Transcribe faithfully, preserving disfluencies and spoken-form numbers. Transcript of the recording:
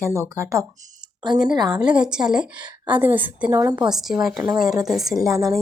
നോക്കുക കേട്ടോ. അങ്ങനെ രാവിലെ വെച്ചാൽ ആ ദിവസത്തിനോളം പോസിറ്റീവായിട്ടുള്ള വേറെ ദിവസം ഇല്ല എന്നാണ്.